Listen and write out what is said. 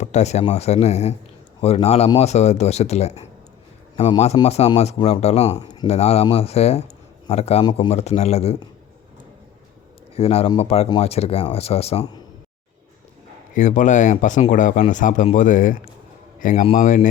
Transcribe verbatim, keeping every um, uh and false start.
புரட்டாசி அமாவாசைன்னு ஒரு நாலு அமாவாசை வருது வருஷத்தில். நம்ம மாதம் மாதம் அமாவாசை கும்பிடாவிட்டாலும் இந்த நாலு அமாவாசை மறக்காமல் கும்பிட்றது நல்லது. இது நான் ரொம்ப பழக்கமாக வச்சுருக்கேன் வருஷம் வருஷம். இது போல் என் பசங்க கூட உட்காந்து சாப்பிடும்போது எங்கள் அம்மாவே.